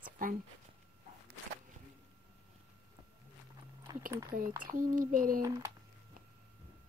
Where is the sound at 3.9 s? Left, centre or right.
Centre.